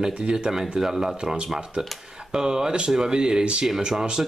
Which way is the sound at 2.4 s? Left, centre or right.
Centre.